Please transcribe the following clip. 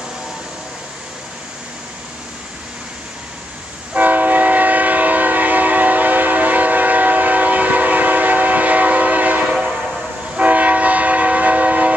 (no speech)